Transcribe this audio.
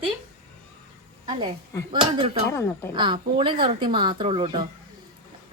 അല്ലേ? വേറെ എന്തെങ്കിലും കേട്ടോ? ആ, പൂളിയും കറുത്തി മാത്രമേ ഉള്ളൂ കേട്ടോ.